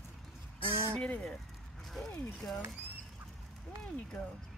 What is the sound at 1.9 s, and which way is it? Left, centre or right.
Speech, centre.